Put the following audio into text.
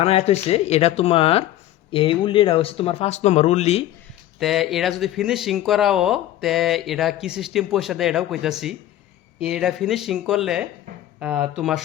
বানায় হয়েছে। এটা তোমার এই উল্লিটা হচ্ছে তোমার 5 নম্বর উল্লি। তে এটা যদি ফিনিশিং করাও, তে এটা কি সিস্টেম পয়সা দেয় এটাও কইতাছি। এটা ফিনিশিং করলে তোমার।